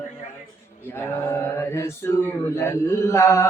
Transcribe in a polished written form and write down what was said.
ইয়া রাসূলুল্লাহ।